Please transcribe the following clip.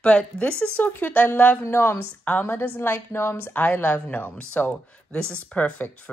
But this is so cute. I love gnomes. Alma doesn't like gnomes. I love gnomes. So this is perfect for